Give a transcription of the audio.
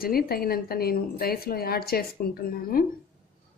తగినంత నేను రైస్లో యాడ్ చేసుకుంటున్నాను.